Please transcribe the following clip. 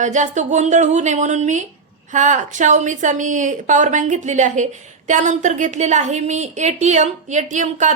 जास्त गोंधळ होऊ नये म्हणून मी हा शाओमीचा मी पॉवर बँक घेतलेली आहे. त्यानंतर घेतलेला आहे मी ATM. ATM का?